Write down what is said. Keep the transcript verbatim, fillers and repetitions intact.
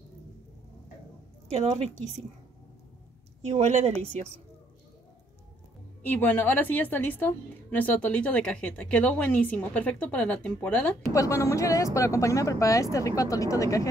Quedó riquísimo y huele delicioso. Y bueno, ahora sí ya está listo nuestro atolito de cajeta. Quedó buenísimo, perfecto para la temporada. Pues bueno, muchas gracias por acompañarme a preparar este rico atolito de cajeta.